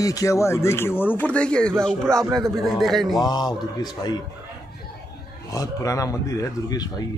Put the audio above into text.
ये किया हुआ है, देखिए। और ऊपर देखिए, ऊपर आपने अभी तक देखा ही नहीं। वाह दुर्गेश भाई, बहुत पुराना मंदिर है दुर्गेश भाई।